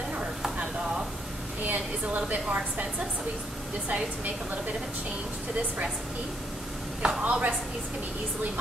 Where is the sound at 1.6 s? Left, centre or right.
Right.